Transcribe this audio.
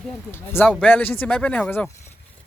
যাও, 42 ইঞ্চি মাইপে নিয়ে হবে, যাও।